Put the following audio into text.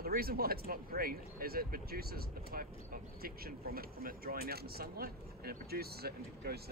The reason why it's not green is it produces a type of protection from it drying out in the sunlight, and it produces it and it goes.